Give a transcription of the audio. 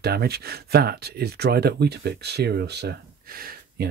Damage. That is dried up Weetabix cereal, so, you